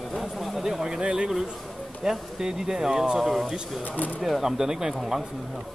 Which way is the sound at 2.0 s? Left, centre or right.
Centre.